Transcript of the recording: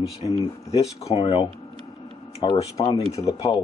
In this coil are responding to the pulse.